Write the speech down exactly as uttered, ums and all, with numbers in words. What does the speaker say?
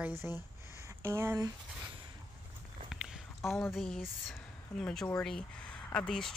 Crazy. And all of these, the majority of these.